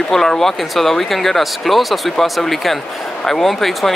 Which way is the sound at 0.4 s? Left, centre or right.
Centre.